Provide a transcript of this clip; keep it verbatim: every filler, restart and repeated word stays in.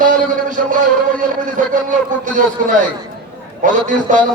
నాలుగు నిమిషంలో ఇరవై ఎనిమిది సెకండ్లు పూర్తి చేసుకున్నాయి. మొదటి స్థానం.